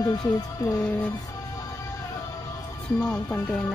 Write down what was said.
Dishes, plates, small container.